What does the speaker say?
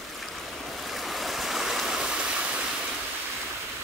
(no speech)